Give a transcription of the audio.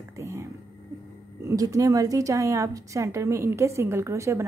सकते हैं। जितने मर्ज़ी चाहें आप सेंटर में इनके सिंगल क्रोशे बना।